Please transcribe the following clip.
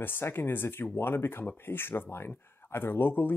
The second is if you want to become a patient of mine, either locally